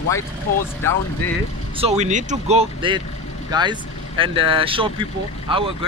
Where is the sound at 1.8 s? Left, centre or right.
Centre.